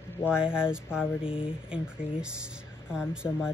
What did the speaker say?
Why has poverty increased so much?